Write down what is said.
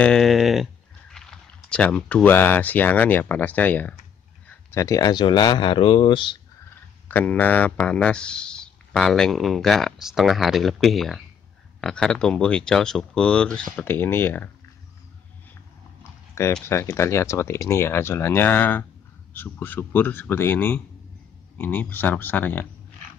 Jam 2 siangan ya panasnya ya. Jadi azolla harus kena panas paling enggak setengah hari lebih ya, agar tumbuh hijau subur seperti ini ya. Oke, bisa kita lihat seperti ini ya, azolanya subur-subur seperti ini. Ini besar-besar ya.